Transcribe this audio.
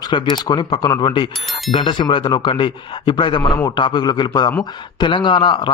Subscribe చేసుకొని పక్కనటువంటి గంట symbol అయితే నొక్కండి. ఇప్పుడైతే మనము టాపిక్లోకి వెళ్ళిపోదాము. తెలంగాణ.